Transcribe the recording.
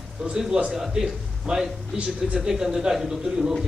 Розкажіть, будь ласка, а тих має більше 30 кандидатів докторів наук,